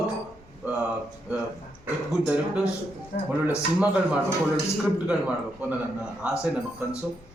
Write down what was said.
With good directors. ಒಳ್ಳೊಳ್ಳೆ ಸಿನಿಮಾಗಳು ಮಾಡಬೇಕು, ಒಳ್ಳೊಳ್ಳೆ ಸ್ಕ್ರಿಪ್ಟ್ಗಳು ಮಾಡಬೇಕು ಅನ್ನೋ ನನ್ನ ಆಸೆ, ನನ್ನ ಕನಸು.